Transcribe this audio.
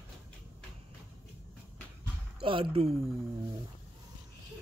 Aduh.